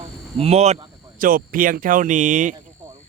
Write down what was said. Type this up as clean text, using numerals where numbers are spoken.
หมดจบเพียงเท่านี้